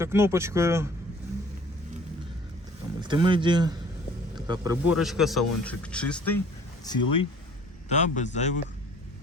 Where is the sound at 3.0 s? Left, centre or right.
Centre.